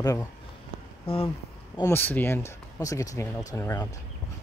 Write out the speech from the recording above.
Whatever. Almost to the end. Once I get to the end, I'll turn around.